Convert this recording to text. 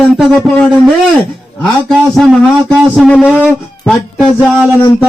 ఎంత గొప్పవాడండి, ఆకాశ మహాకాశములో పట్టజాలనంత.